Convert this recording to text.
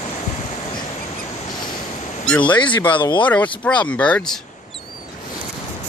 You're lazy by the water. What's the problem, birds?